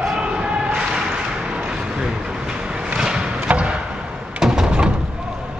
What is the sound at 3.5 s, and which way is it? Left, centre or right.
Chop, right.